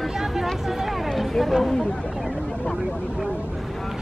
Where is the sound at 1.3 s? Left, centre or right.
Centre.